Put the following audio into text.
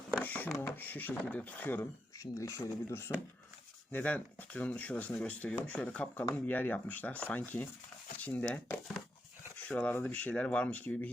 Şunu şu şekilde tutuyorum. Şimdilik şöyle bir dursun. Neden kutunun şurasını gösteriyorum? Şöyle kapkalın bir yer yapmışlar. Sanki içinde şuralarda da bir şeyler varmış gibi bir